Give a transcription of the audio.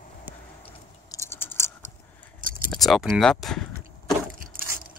Let's open it up.